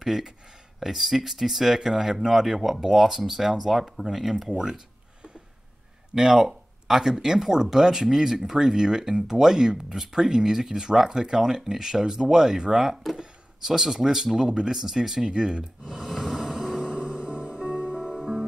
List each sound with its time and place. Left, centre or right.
0.0 s speech: centre
16.9 s music: centre